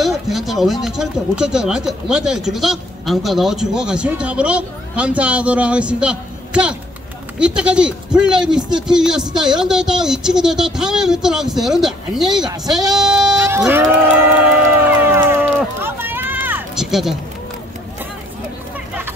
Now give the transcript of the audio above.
100원짜리, 500원짜리, 1000원짜리, 5천원짜리, 만원짜리, 5만원짜리 중에서 아무거나 넣어주고 가시면 참으로 감사하도록 하겠습니다. 자, 이때까지 플레이비스트 TV였습니다. 여러분들도 이 친구들도 다음에 뵙도록 하겠습니다. 여러분들 안녕히 가세요. 집 가자.